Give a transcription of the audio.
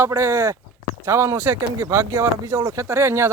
આપણે જવાનું છે, કેમ કે ભાગ્યવાળા બીજો ઓલું ખેતર છે ત્યાં.